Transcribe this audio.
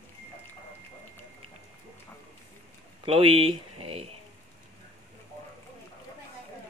Chloe, hey.